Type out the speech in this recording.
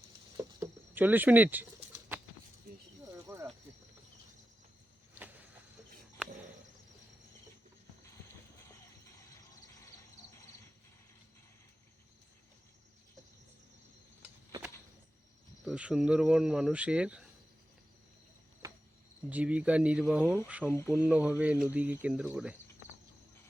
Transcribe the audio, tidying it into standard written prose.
40 minute. তো সুন্দরবন মানুষের জীবিকা নির্বাহ সম্পূর্ণভাবে নদীকে কেন্দ্র করে।